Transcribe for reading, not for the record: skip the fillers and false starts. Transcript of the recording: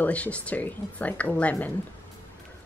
Delicious too. It's like lemon.